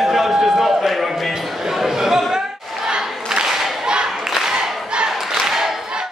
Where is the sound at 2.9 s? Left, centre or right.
Centre.